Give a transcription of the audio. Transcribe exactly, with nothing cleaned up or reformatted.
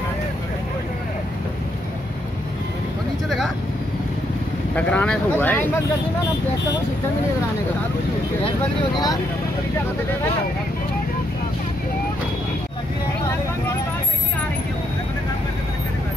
और नीचे देखा। टकराने से हुआ है। लाइन बंद कर दी मैंने, अब गैस का कोई सिस्टम ही नहीं कराने का। गैस बंद नहीं होती ना।